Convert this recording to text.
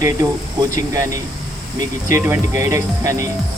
Coaching కానీ, మీకు ఇచ్చేటువంటి గైడెన్స్ కానీ.